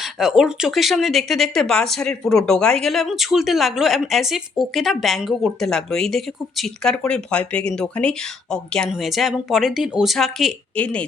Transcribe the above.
ওর চোখের সামনে দেখতে দেখতে বাঁশঝাড়ের পুরো ডোগায় গেল এবং ঝুলতে লাগলো এবং অ্যাজ if ওকে না ব্যঙ্গ করতে লাগলো। এই দেখে খুব চিৎকার করে ভয় পেয়ে কিন্তু ওখানেই অজ্ঞান হয়ে যায় এবং পরের দিন ওঝাকে এনে।